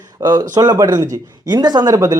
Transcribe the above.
சொல்லப்பட்டிருந்துச்சு. இந்த சந்தர்ப்பத்தில்.